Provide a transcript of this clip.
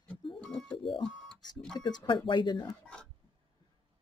I don't know if it will. I don't think it's quite white enough.